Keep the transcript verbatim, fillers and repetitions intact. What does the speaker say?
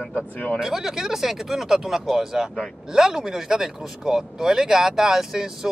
Presentazione. Ti voglio chiedere se anche tu hai notato una cosa. Dai. La luminosità del cruscotto è legata al sensore.